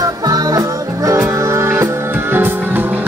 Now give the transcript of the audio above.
Follow the road.